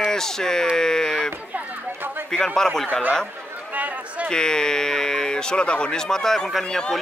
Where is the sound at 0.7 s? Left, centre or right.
Centre.